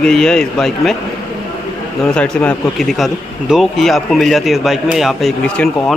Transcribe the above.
गई है इस बाइक में। दोनों साइड से मैं आपको की दिखा दूँ, दो की आपको मिल जाती है इस बाइक में। यहाँ पे इग्निशन को ऑन।